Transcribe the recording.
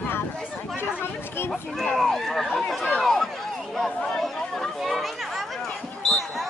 How much games do you have?